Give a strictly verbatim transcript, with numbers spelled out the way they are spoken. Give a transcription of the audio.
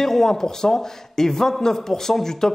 zéro virgule un pour cent et vingt-neuf pour cent du top.